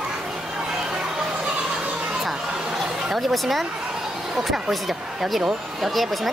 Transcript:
자, 여기 보시면 오쿠라 보이시죠? 여기에 보시면.